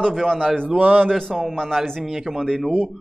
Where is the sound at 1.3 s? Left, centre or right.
Centre.